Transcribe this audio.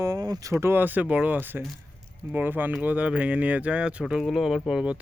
ছোট আছে, বড় আছে। বড় পানগুলো তারা ভেঙে নিয়ে যায়, আর ছোটোগুলো আবার পরবর্তী।